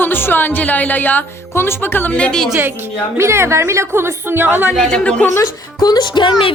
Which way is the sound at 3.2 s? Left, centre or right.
Right.